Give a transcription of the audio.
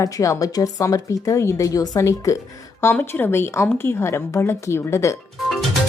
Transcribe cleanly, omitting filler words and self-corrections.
அமைச்சர் சமர்ப்பித்த இந்த யோசனைக்கு அமைச்சரவை அங்கீகாரம் வழங்கியுள்ளது.